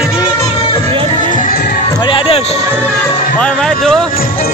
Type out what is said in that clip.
दीदी, प्रिया दीदी और आदर्श और हमारे दो।